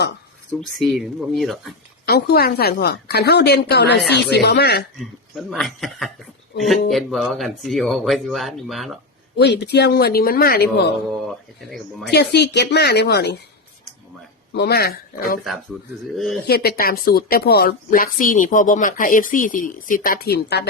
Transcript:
ซุมสี่นี่มันบ่มีหรอก เอาคือวางสั่นพ่อ คันเฮาเด่น 9 แล้ว 4 สิบ่มา มันมา โอ้ เห็นบอกว่ากัน 4 6 ไว้สิว่านี่มาเนาะ อุ้ย ไปเที่ยวงวดนี้มันมาเด้พ่อ บ่ เฮ็ดจั่งใดก็บ่มา เที่ยว 4 7 มาเด้พ่อนี่ บ่มา บ่มา เอา เฮ็ดไปตามสูตรซื่อๆ เฮ็ดไปตามสูตร แต่พ่อหลักสี่นี่พ่อบ่มักค่ะ เอฟซีสิตัดถิ่มตัด